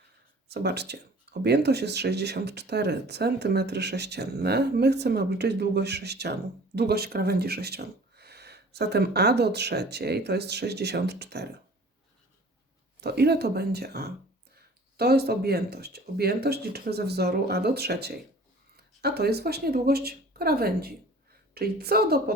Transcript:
Zobaczcie, objętość jest 64 cm sześcienne. My chcemy obliczyć długość sześcianu, długość krawędzi sześcianu. Zatem a do trzeciej to jest 64. To ile to będzie a? To jest objętość. Objętość liczymy ze wzoru a do trzeciej. A to jest właśnie długość krawędzi. Czyli co do